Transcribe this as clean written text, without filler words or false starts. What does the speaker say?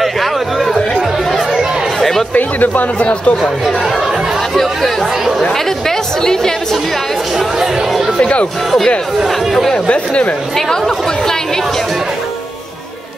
Hey, wat vind je ervan dat ze gaan stoppen? Echt heel kut. En het beste liedje hebben ze nu uitgebracht. Dat vind ik ook. Oprecht. Oprecht, beste nummer. Ik hoop nog op een klein hitje.